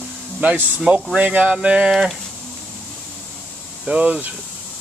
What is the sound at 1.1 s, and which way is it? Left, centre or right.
Speech, right.